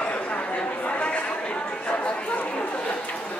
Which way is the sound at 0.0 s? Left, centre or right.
Left.